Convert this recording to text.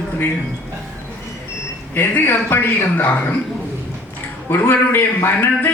இருக்கிறேன். எது எப்படி இருந்தாலும் ஒருவருடைய மனது.